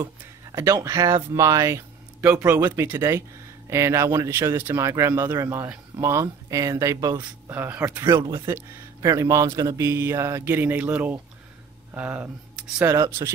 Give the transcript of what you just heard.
I don't have my GoPro with me today, and I wanted to show this to my grandmother and my mom, and they both are thrilled with it. Apparently Mom's going to be getting a little setup so she